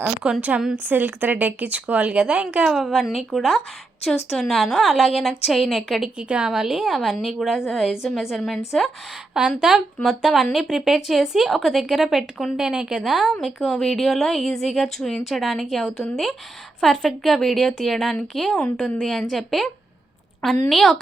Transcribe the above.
కొంచెం silk thread ఎక్కించుకోవాలి కదా, ఇంకా అవన్నీ కూడా చూస్తున్నాను. అలాగే నాకు చైన్ ఎక్కడికి కావాలి అవన్నీ కూడా సైజు మెజర్మెంట్స్ అంతా మొత్తం అన్నీ ప్రిపేర్ చేసి ఒక దగ్గర పెట్టుకుంటేనే కదా మీకు వీడియోలో ఈజీగా చూపించడానికి అవుతుంది, పర్ఫెక్ట్గా వీడియో తీయడానికి ఉంటుంది అని చెప్పి అన్నీ ఒక.